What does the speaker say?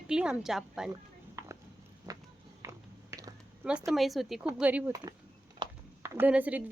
विकली आमच्या आप्पाने. मस्त म्हैस होती, खूप गरीब होती. धनश्री.